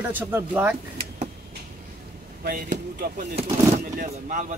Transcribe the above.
এটা হচ্ছে আপনার ব্ল্যাক।